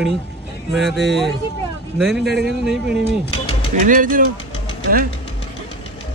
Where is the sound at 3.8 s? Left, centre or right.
Right.